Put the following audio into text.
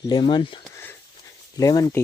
Lemon tea.